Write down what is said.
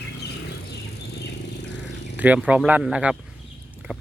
เตรียมพร้อมลั่นนะครับ กับ